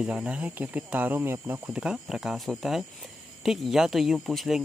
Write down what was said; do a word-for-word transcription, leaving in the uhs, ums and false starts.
जाना है, क्योंकि तारों में अपना खुद का प्रकाश होता है। ठीक, या तो यूँ पूछ लेंगे।